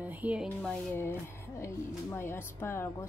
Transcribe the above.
Here in my asparagus.